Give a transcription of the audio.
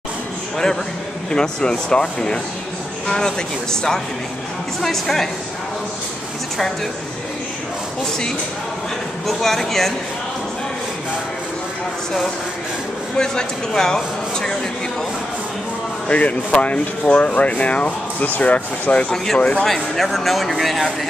Whatever. He must have been stalking you. I don't think he was stalking me. He's a nice guy. He's attractive. We'll see. We'll go out again. So, boys like to go out, check out new people. Are you getting primed for it right now? Is this your exercise of I'm getting choice? primed. You never know when you're going to have to